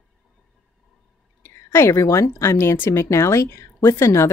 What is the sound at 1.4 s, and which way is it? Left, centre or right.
A woman's voice, left.